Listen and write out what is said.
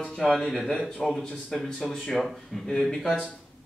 Haliyle de oldukça stabil çalışıyor. Birkaç